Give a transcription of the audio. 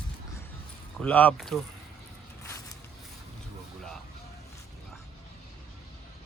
ગુલાબ તો જુઓ, ગુલાબ. વાહ.